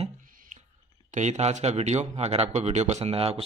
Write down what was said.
तो यही था आज का वीडियो। अगर आपको वीडियो पसंद आया, आपको।